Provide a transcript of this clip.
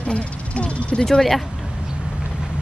Eh, pukul 7 balik lah.